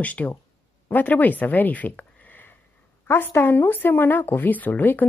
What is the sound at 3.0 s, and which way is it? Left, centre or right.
Speech, left.